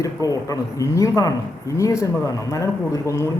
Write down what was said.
പ്ലോട്ടാണ്. ഇനിയും കാണണം, ഇനിയും സിനിമ കാണണം, എന്നാലാണ് കൂടുതൽ ഒന്നുകൂടി.